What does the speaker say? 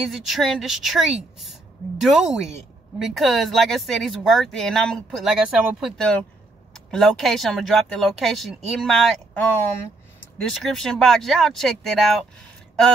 Visit Trenda's Treats. Do it. Because, like I said, it's worth it. And I'm gonna put, like I said, I'm gonna put the location. I'm gonna drop the location in my description box. Y'all check that out.